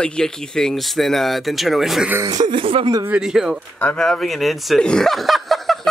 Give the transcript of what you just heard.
Like yucky things, then turn away from the video. I'm having an incident.